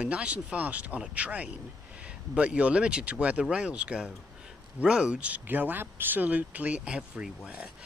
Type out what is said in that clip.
Nice and fast on a train, but you're limited to where the rails go. Roads go absolutely everywhere.